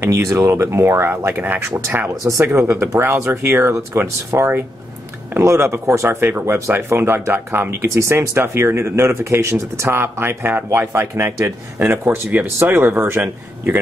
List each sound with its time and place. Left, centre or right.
0.0 s speech: right